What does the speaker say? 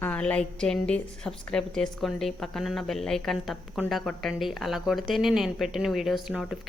Like చేయండి, subscribe చేసుకోండి, పక్కనున్న బెల్ ఐకాన్ తప్పకుండా కొట్టండి. అలా కొడితేనే నేను పెట్టిన వీడియోస్ నోటిఫికేషన్.